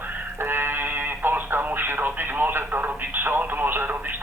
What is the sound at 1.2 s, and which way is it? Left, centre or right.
Radio, right.